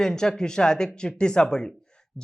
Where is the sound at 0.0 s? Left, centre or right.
Centre.